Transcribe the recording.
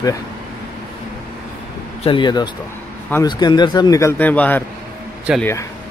चलिए दोस्तों, हम इसके अंदर से अब निकलते हैं बाहर। चलिए।